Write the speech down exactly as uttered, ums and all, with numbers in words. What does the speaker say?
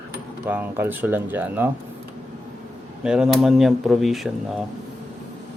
Pang kalso lang dyan, no? Meron naman yung provision, no?